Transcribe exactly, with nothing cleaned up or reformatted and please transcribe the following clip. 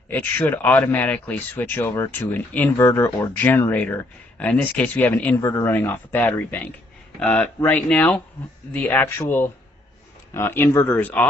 it should automatically switch over to an inverter or generator. Uh, in this case, we have an inverter running off a battery bank. Uh, right now, the actual uh, inverter is off.